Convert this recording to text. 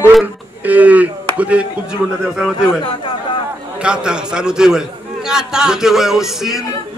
Et côté Coupe du Monde, ça nous te ouais. Kata, ça nous te ouais. Kata. Nous te ouais aussi.